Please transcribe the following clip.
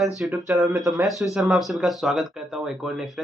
Friends YouTube channel में। तो मैं सुशील शर्मा आप सभी का स्वागत करता हूँ एक और नए।